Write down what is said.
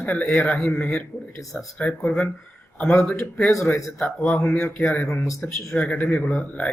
এ রাহিম মেহেরপুর, এটি সাবস্ক্রাইব করবেন। আমাদের দুটি পেজ রয়েছে, তাকওয়া হোমিও কেয়ার এবং মুসলিম শিশু একাডেমি, এগুলো লাইক।